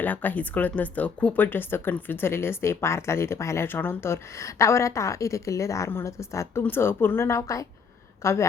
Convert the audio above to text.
काहीच कळत नसतं, खूपच जास्त कन्फ्यूज झालेली असते पार्थला तिथे पाहिल्याच्यानंतर. त्यावर आता इथे किल्लेदार म्हणत असतात, तुमचं पूर्ण नाव काय? काव्या.